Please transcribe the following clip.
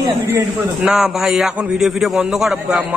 না ভাই, এখন ভিডিও বন্ধ কর।